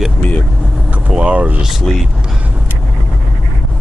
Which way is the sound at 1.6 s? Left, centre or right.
Centre.